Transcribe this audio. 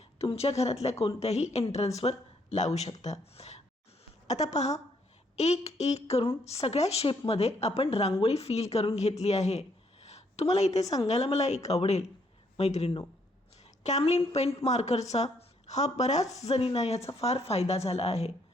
तुमच्या घरातल्या कोणत्याही एंट्रन्सवर लावू शकता. आता पहा, एक एक करून सगळ्या शेपमध्ये आपण रांगोळी फील करून घेतली आहे. तुम्हाला इथे सांगायला मला एक आवडेल मैत्रिणींनो, कॅमलिन पेंट मार्करचा हा बऱ्याच जणींना याचा फार फायदा झाला आहे.